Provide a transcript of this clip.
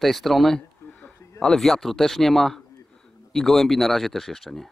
Tej strony, ale wiatru też nie ma i gołębi na razie też jeszcze nie.